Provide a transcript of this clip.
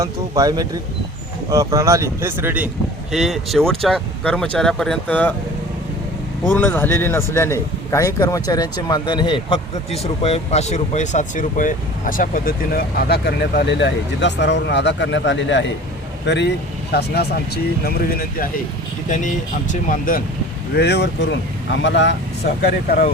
परंतु बायोमेट्रिक प्रणाली, face reading हे शेवटच्या कर्मचाऱ्यापर्यंत पूर्ण झालेले नसल्याने काही कर्मचाऱ्यांचे मानधन हे फक्त 30 रुपये, 500 रुपये, 700 रुपये अशा पद्धतीनं अदा करण्यात आलेले आहे, जिल्हा स्तरावरून अदा करण्यात आलेले आहे. तरी शासनास आमची नम्र विनंती आहे की त्यांनी आमचे मानधन वेळेवर करून आम्हाला सहकार्य करावं.